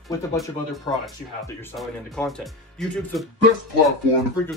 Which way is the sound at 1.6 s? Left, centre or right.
Centre.